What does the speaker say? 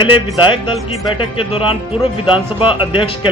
पहले विधायक दल की बैठक के दौरान पूर्व विधानसभा अध्यक्ष।